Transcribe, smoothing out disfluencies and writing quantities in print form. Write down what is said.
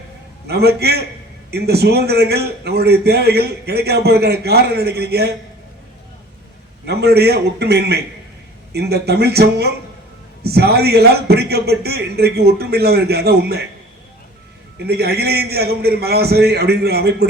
நமக்கு இந்த சுதந்திரங்கள், நம்மளுடைய தேவைகள் கிடைக்காம போறதுக்கான காரணம் நினைக்கிறீங்க? நம்மளுடைய ஒற்றுமையின்மை. இந்த தமிழ் சமூகம் சாதிகளால் பிரிக்கப்பட்டு இன்றைக்கு ஒற்றுமை இல்லாமல் இருக்கு. அதான் உண்மை. இன்னைக்கு அகில இந்திய அகமுடையர் மகாசபை அப்படிங்கிற அமைப்பு.